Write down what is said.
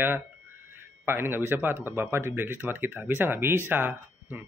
Pak, ini nggak bisa Pak, tempat Bapak di blacklist tempat kita. Bisa nggak bisa?